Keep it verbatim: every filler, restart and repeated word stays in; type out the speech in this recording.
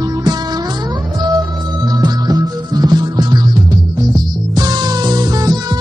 (no speech)